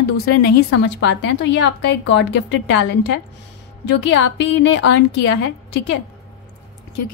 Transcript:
दूसरे नहीं समझ पाते हैं। तो ये आपका एक God gifted talent है जो कि आप ही ने अर्न किया है, ठीक है, क्योंकि।